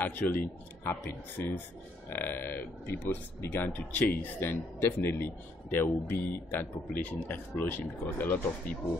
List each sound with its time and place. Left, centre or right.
0.0 s speech: centre
1.4 s speech: left